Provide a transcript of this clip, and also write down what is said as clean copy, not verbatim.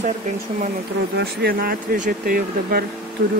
Sergančių, man atrodo, aš vieną atvežė, tai jau dabar turiu.